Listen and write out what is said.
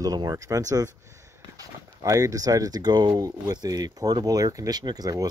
A little more expensive. I decided to go with a portable air conditioner because I was